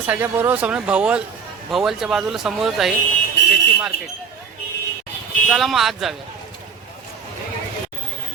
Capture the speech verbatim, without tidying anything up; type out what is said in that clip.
त्याच्या बरोबर समोर भवल, भवलच्या बाजूला समोरच आहे शेट्टी मार्केट. चला मग आज जाऊया.